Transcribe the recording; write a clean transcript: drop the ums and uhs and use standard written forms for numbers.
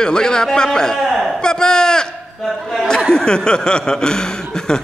Look at that Pepe. Pepe! Pepe.